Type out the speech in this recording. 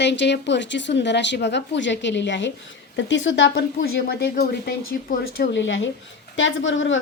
त्यांच्या या पर्सची सुंदर अशी बघा पूजा केलेली आहे. तर ती सुद्धा आपण पूजेमध्ये गौरीताईंची पर्स ठेवलेली आहे. त्याचबरोबर बघा.